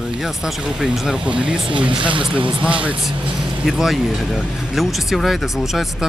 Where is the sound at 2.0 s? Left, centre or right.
Right.